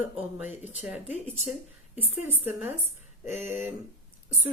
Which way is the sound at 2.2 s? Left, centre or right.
Centre.